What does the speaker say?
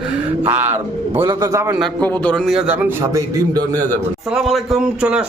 আর বলে তো যাবেন না, কবুতর নিয়ে যাবেন, সাথে এই ডিমটাও নিয়ে যাবেন। আসসালামু আলাইকুম, চলে।